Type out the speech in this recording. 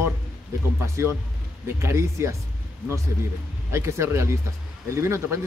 De compasión, de caricias, no se vive. Hay que ser realistas. El Divino entre paréntesis.